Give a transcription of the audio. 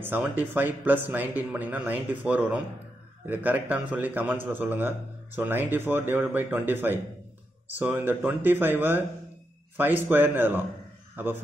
75 plus 19 பண்ணிங்கன்னா 94 வரும். இது கரெக்டானு சொல்லி கமெண்ட்ஸில் சொல்லுங்கள். So 94 divide by 25. So இந்த 25ஐ 5 ஸ்கொயர்னு எழுதலாம். அப்போ.